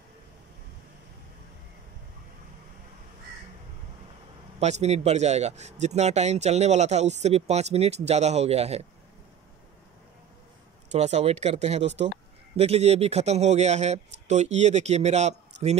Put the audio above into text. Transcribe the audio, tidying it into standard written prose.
5 minute बढ़ जाएगा। जितना टाइम चलने वाला था उससे भी 5 मिनट ज़्यादा हो गया है। थोड़ा सा वेट करते हैं दोस्तों। देख लीजिए ये भी ख़त्म हो गया है। तो ये देखिए मेरा।